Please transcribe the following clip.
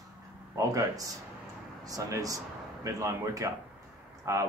Well, goats, Sunday's midline workout.